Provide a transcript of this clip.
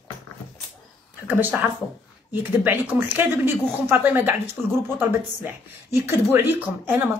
هكا باش تعرفوا. يكذب عليكم الكاذب اللي يقول لكم فاطمة قعدت في ال groupe وطلبت السماح، يكذبوا عليكم. أنا ما.